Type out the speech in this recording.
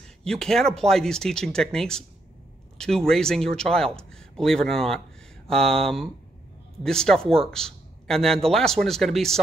You can apply these teaching techniques to raising your child, believe it or not. This stuff works. And then the last one is going to be